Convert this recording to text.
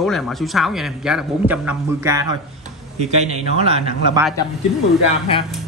Này mã số 6 nha em, giá là 450k thôi. Thì cây này nó là nặng là 390 gram ha.